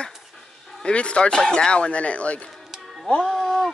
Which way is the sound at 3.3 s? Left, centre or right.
Centre.